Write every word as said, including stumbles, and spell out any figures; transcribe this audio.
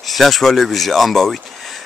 საშუალების ამბავით.